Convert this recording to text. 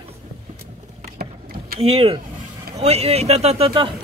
Here. Wait, wait, ta, ta, ta, ta.